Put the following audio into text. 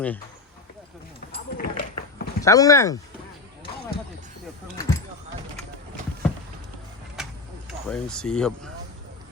นี่3 โมงแลง ไฟสีครับ